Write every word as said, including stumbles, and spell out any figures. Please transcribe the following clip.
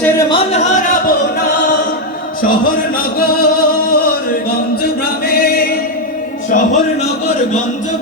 মান হারাবো না। শহর নগর গঞ্জ গ্রামে, শহর নগর গঞ্জ।